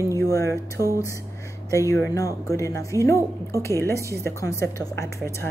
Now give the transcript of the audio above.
You are told that you are not good enough. You know, okay, let's use the concept of advertising.